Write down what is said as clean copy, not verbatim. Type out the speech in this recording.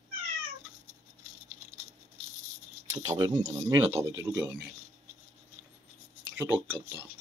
食べるんかな？みんな食べてるけどね。ちょっと大きかった。